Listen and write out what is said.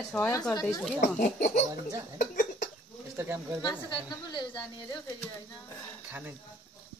सहयोग गर्दैछु कि म। गरिन्छ होइन, यस्तो काम गर्दैन। मासु काट्न पो लिएर जाने अरे हौ फेरि होइन। खाने।